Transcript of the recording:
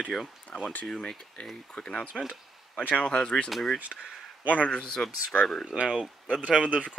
Video, I want to make a quick announcement. My channel has recently reached 100 subscribers. Now, at the time of this